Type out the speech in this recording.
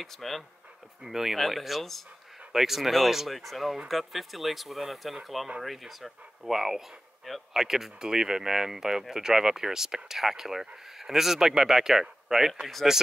Lakes, man. A million lakes. And the hills. Lakes and the hills. Lakes. I know, we've got 50 lakes within a 10-kilometer radius here. Wow. Yep. I could believe it, man. The drive up here is spectacular. And this is like my backyard, right? Yeah, exactly.